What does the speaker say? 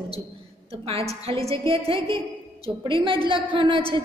છું. તો 5 ખાલી જગ્યા થઈ ગઈ. ચોપડીમાં જ લખવાનો છે.